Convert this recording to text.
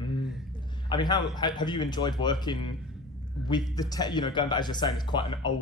I mean, how have you enjoyed working with the tech? You know, going back, as you're saying, it's quite an old